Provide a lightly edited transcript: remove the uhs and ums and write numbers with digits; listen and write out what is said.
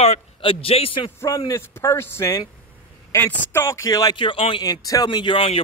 Adjacent from this person and stalk here like you're on, and tell me you're on your